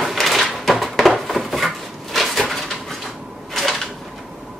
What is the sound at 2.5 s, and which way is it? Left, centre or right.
Bird, centre.